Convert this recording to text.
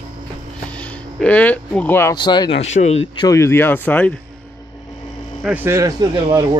We'll go outside and I'll show you the outside. I said I still got a lot of work.